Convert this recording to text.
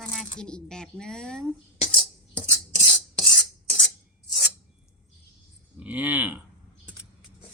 ก็น่ากินอีกแบบนึง เนี่ย